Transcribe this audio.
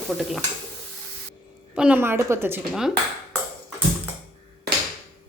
போட்டுக்கலாம். இப்போ நம்ம அடுப்பை வச்சுக்கலாம்.